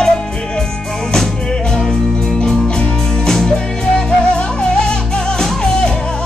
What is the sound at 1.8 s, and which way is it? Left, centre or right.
Music, centre.